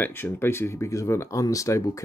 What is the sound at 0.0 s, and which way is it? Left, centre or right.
Speech, left.